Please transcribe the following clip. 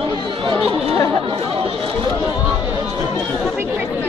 Happy Christmas.